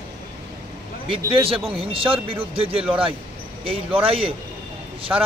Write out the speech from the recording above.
বিদ্বেষ এবং হিংসার বিরুদ্ধে যে লড়াই, এই লড়াইয়ে সারা